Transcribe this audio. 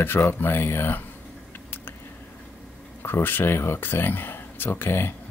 I dropped my crochet hook thing. It's okay.